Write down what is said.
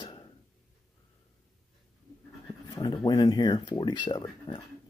Find a win in here, 47. Yeah.